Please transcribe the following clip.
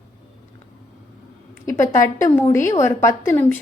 இப்போ தட்டு மூடி ஒரு 10 நிமிஷம்.